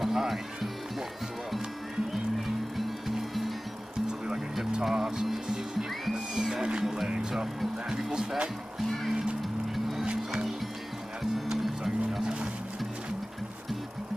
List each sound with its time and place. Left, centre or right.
0.0 s music: centre
3.2 s music: centre
4.8 s music: centre
6.5 s music: right
8.1 s music: centre
11.6 s music: centre